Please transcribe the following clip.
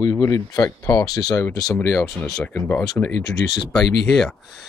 We will in fact pass this over to somebody else in a second, but I was going to introduce this baby here.